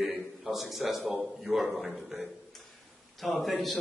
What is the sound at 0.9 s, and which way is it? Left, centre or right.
A man's voice, centre.